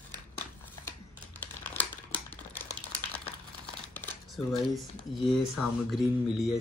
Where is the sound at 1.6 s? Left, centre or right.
Centre.